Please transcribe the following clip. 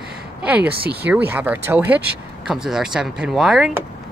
And you'll see here we have our tow hitch, comes with our 7-pin wiring.